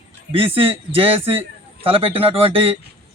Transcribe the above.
BC JAC తలపెట్టినటువంటి.